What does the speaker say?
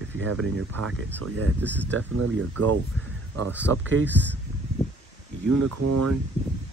If you have it in your pocket. So yeah, this is definitely a go. Supcase, unicorn.